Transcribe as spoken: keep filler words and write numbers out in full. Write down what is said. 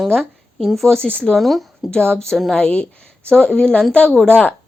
ఇన్ఫోసిస్లోనూ jobs ఉన్నాయి. So వీళ్ళంతా కూడా.